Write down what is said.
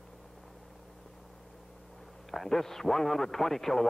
And this 120 kilowatt